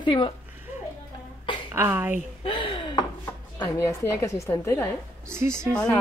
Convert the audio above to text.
Encima. Ay. Ay, mira, esta ya casi está entera, ¿eh? Sí.